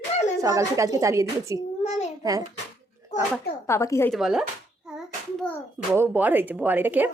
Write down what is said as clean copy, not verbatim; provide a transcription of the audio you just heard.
সকাল থেকে আজকে চালিয়ে দিয়েছি। হ্যাঁ, পাপা, পাপা কি হয়েছে বলো? বউ, বর হয়েছে, বর। এটা কে?